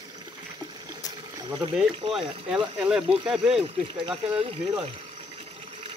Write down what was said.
Agora também, olha, ela é boa, quer ver? O peixe pegar aquela ligeira, olha.